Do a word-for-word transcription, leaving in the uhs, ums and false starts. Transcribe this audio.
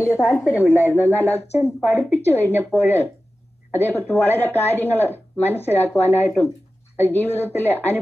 വലിയ താല്പര്യമില്ലായിരുന്നു. എന്നാൽ അച്ഛൻ പഠിപ്പിച്ചു കഴിഞ്ഞപ്പോൾ അതേക്കുറിച്ച് വളരെ കാര്യങ്ങൾ മനസ്സിലാക്കുവാനായിട്ടും അത് ജീവിതത്തിലെ അനു.